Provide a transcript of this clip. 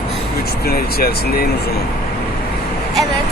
Üç tünel içerisinde en uzunu. Evet.